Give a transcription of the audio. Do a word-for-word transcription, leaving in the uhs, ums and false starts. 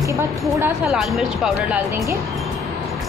इसके बाद थोड़ा सा लाल मिर्च पाउडर डाल देंगे।